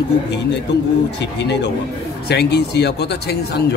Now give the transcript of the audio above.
菇片、冬菇切片喺度喎，成件事又覺得清新咗。